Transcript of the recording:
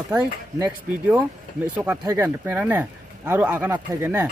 Tai next video mesokataigen ripengrang ne, aro aganattaigen ne.